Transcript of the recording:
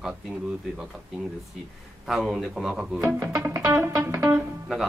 カッティングといえばカッティングですし、単音で細かくなんか。